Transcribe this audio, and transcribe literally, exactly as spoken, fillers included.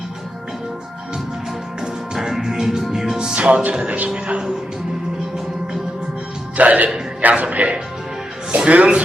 천천히 내쉽니다. 자, 이제 양손 배. 음.